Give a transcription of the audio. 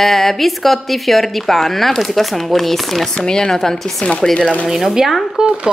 Biscotti fior di panna, questi qua sono buonissimi, assomigliano tantissimo a quelli della Mulino Bianco.